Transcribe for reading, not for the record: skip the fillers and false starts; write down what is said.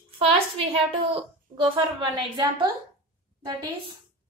First we have to go for one example, that is